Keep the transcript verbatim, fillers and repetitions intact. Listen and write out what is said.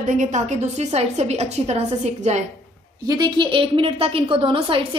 देंगे ताकि दूसरी साइड से भी अच्छी तरह से सिक जाए। ये देखिए, एक मिनट तक इनको दोनों साइड से।